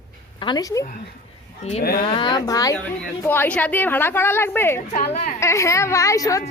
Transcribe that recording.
আনিসনি? এ মা ভাই, পয়সা দিয়ে ভাড়া করা লাগবে। হ্যাঁ ভাই, সত্যি।